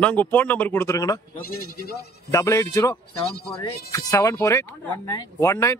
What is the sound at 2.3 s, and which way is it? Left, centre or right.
Speech, centre.